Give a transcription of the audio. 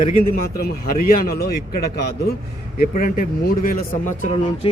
జరిగింది మాత్రం హర్యానాలో, ఇక్కడ కాదు. ఎప్పుడంటే 3000 సంవత్సరాల నుంచి.